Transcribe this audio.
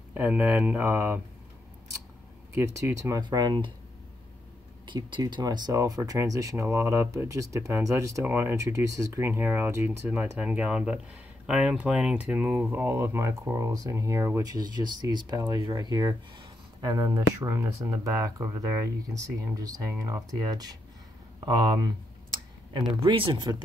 And then give two to my friend, keep two to myself, or transition a lot up. It just depends. I just don't want to introduce this green hair algae into my 10 gallon, but I am planning to move all of my corals in here, which is just these pallies right here. And then the shroom that's in the back over there, you can see him just hanging off the edge. And the reason for